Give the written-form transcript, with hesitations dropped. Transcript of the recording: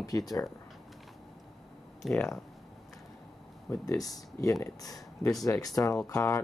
Computer. Yeah, with this unit. This is an external card.